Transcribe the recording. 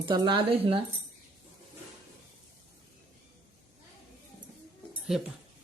आता लाल आहे ना, हे पहा.